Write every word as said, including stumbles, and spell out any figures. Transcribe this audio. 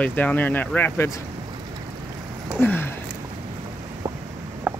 He's down there in that rapids.